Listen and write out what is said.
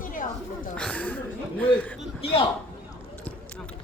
뛰어.